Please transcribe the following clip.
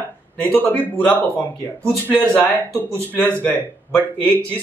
नहीं तो कभी बुरा परफॉर्म किया। कुछ प्लेयर्स आए तो कुछ प्लेयर्स गए, बट एक चीज।